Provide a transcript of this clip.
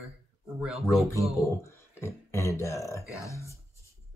Real people. And yeah.